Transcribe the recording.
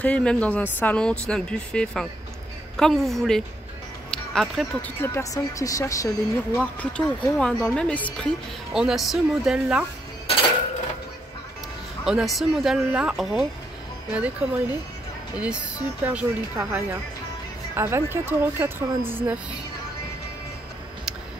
Même dans un salon, au-dessus d'un buffet, enfin, comme vous voulez. Après, pour toutes les personnes qui cherchent les miroirs plutôt ronds, hein, dans le même esprit, on a ce modèle-là. On a ce modèle-là rond. Regardez comment il est. Il est super joli, pareil. Hein. À 24,99 €.